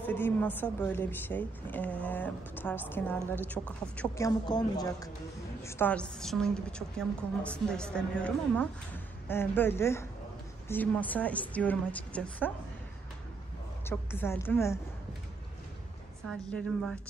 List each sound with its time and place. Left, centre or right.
0.0 s a woman's voice: centre
13.8 s a woman's voice: centre
16.3 s a woman's voice: centre